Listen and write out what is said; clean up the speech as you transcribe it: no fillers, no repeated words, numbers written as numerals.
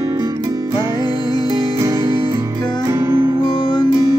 ไป กังวล